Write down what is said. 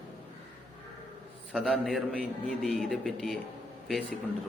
சதா நேர்மை, நீதி இதை பற்றியே பேசிக்கொண்டிருப்பார்.